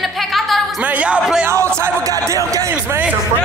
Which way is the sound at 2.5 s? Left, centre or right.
Right.